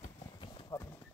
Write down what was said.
Puppy.